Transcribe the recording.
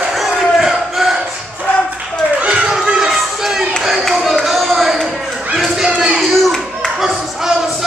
Handicap match. It's going to be the same thing on the line, but it's going to be you versus Homicide.